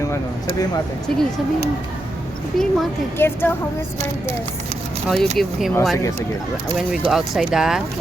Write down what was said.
Yung ano, sabihin mo, ate. Sige, sabihin mo. Sabihin mo, ate. Give the homeless man this. Oh, you give him one Oh, sige, sige. When we go outside, ah.